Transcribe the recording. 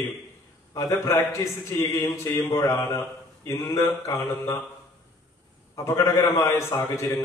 അത് പ്രാക്ടീസ് ചെയ്യുകയും ചെയ്യുമ്പോഴാണ് ഇന്ന് കാണുന്ന അപകടകരമായ സാഹചര്യങ്ങൾ.